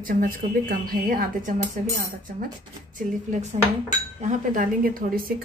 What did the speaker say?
चम्मच को भी कम है ये, आधे चम्मच से भी आधा चम्मच चिली फ्लेक्स है ये। यहाँ पे डालेंगे थोड़ी सी।